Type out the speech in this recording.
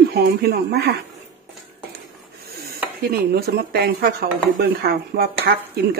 หอมพี่น้อง มาค่ะ ทีนี้หนูสิมาแต่งพาข้าวให้เบิ่งค่ะ ว่าผักกินก